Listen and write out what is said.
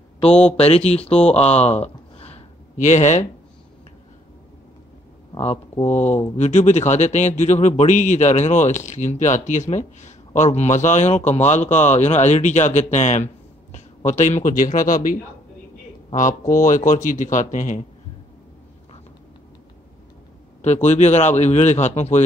तो पहली चीज़ तो ये है, आपको यूट्यूब भी दिखा देते हैं। यूट्यूब थोड़ी बड़ी स्क्रीन पे आती है इसमें, और मज़ा कमाल का LED क्या कहते हैं होता ही। मैं कुछ देख रहा था अभी, आपको एक और चीज़ दिखाते हैं। तो कोई भी अगर आप वीडियो दिखाता हूँ फॉर।